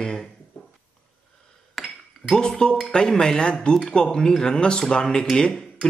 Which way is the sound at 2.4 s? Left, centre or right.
Left.